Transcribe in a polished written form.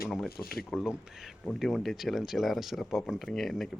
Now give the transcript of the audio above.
நம்மளை தொற்றிக்கொள்ளும். 21 டே சேலஞ்ச் எல்லாரும் சிறப்பாக பண்ணுறீங்க. இன்றைக்கி.